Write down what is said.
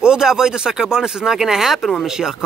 All the Avodas HaKarbanos is not going to happen when Mashiach comes.